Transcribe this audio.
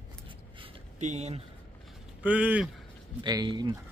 Bean. Bean. Bean.